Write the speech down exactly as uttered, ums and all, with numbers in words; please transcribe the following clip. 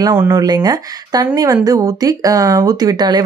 ஒன்றும் இல்லைங்க. தண்ணி வந்து ஊற்றி ஊற்றி விட்டாலே.